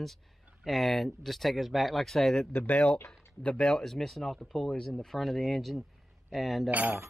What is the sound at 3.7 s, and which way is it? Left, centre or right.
Speech, centre.